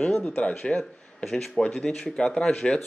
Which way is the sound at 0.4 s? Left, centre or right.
Left.